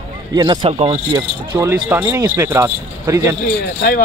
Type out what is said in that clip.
ये नस्ल कौन सी है? चोलिस्तानी नहीं, इसमें क्रॉस फ्रीजियन।